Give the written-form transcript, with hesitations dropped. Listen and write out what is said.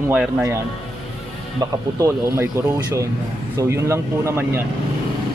Wire na yan. Baka putol o may corrosion. So yun lang po naman yan.